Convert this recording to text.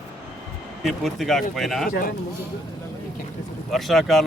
పూర్తి కాకపోయినా వర్షాకాలం.